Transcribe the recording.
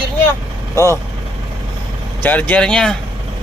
Niya. Oh. Charger niya.